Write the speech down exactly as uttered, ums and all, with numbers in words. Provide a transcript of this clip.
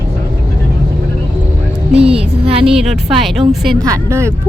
นี่สถานีรถไฟลงเซ็นทรัลเลย.